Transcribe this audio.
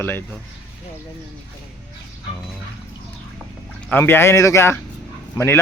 Pala ito. Kaya ganyan talaga. Oo. Ang biyahe nito kaya? Manila.